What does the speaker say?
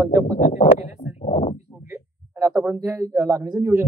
कोणत्या पद्धतीने केले, सरी किती फुटी सोडले आणि आतापर्यंत या लागणीचं नियोजन.